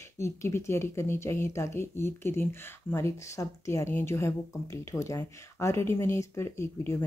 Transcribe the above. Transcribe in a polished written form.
ईद की भी तैयारी करनी चाहिए ताकि ईद के दिन हमारी सब तैयारियां जो है वो कंप्लीट हो जाएं। ऑलरेडी मैंने इस पर एक वीडियो।